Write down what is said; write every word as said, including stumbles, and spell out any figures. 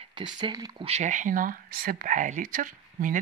تستهلك شاحنة سبعة لتر من.